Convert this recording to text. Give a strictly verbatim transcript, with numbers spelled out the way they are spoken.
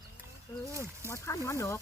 เออมาท่านมันดอก